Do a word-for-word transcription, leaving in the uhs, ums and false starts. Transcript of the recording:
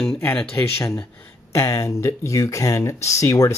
Annotation, and you can see where to